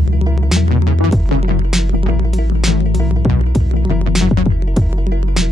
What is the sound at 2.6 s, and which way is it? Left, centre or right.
Music, centre.